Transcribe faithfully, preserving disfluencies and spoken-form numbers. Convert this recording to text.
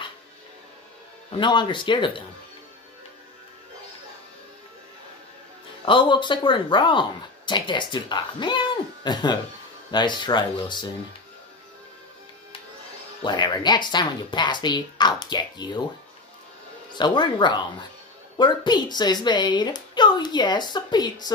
I'm no longer scared of them. Oh, looks like we're in Rome. Take this, dude. Ah, oh, man. Nice try, Wilson. Whatever, next time when you pass me, I'll get you. So we're in Rome, where pizza is made. Oh yes, a pizza.